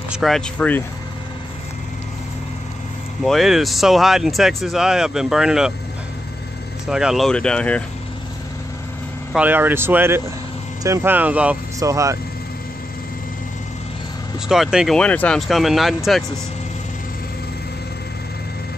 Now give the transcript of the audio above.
Scratch free. Boy, it is so hot in Texas. I have been burning up. So I got loaded down here. Probably already sweated 10 pounds off, so hot. You start thinking wintertime's coming, not in Texas.